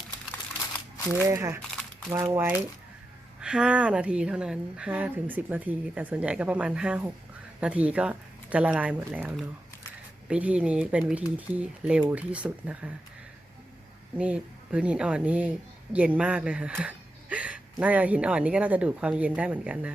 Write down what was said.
นี่เลยค่ะ วางไว้ 5 นาทีเท่านั้น5ถึง10 นาที แต่ส่วนใหญ่ก็ประมาณ 5-6 นาทีก็จะละลายหมดแล้วเนาะ วิธีนี้เป็นวิธีที่เร็วที่สุดนะคะ นี่พื้นหินอ่อนนี่เย็นมากเลยค่ะ น่าจะหินอ่อนนี่ก็น่าจะดูดความเย็นได้เหมือนกันนะ